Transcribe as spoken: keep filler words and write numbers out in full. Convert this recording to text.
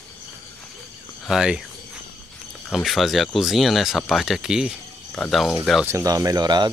Aí, vamos fazer a cozinha, né? Essa parte aqui, para dar um grauzinho, dar uma melhorada.